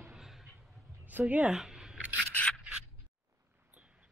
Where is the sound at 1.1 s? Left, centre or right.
Right.